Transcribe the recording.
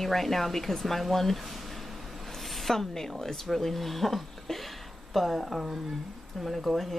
Right now because my one thumbnail is really long. But I'm gonna go ahead.